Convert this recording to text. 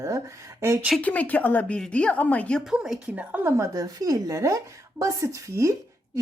Çekim eki alabildiği ama yapım ekini alamadığı fiillere basit fiil.